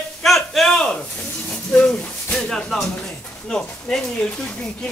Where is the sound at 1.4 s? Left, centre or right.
Centre.